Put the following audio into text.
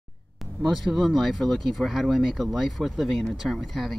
Most people in life are looking for how do I make a life worth living in return with having.